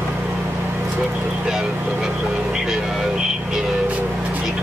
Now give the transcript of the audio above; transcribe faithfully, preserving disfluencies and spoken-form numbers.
What's the status of us in triage in